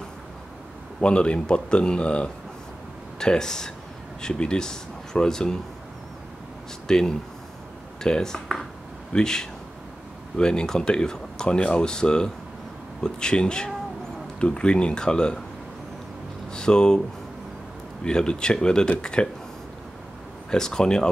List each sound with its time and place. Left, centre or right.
1.0 s speech: left
6.9 s speech: centre
16.5 s speech: centre
18.0 s speech: centre
20.5 s speech: centre